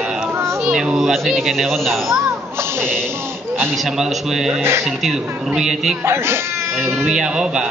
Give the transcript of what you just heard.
Neu Athleticen egonda, ahal izan baduzue sentidu hurbiletik, edo hurbilago, ba.